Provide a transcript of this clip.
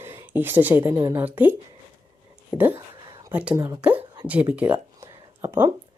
ഈശ്വര ചൈതന്യം ഉണർത്തി ഇത് പറ്റുന്ന കണക്ക് ജപിക്കുക. അപ്പം.